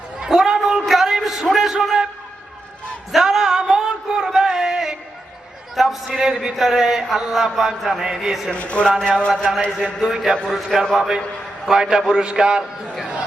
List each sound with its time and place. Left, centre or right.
0.3 s a sound: centre
3.1 s a sound: centre
6.2 s mantra: centre
8.5 s speech: left
10.0 s mantra: centre
10.4 s a man's voice: centre
10.9 s mantra: centre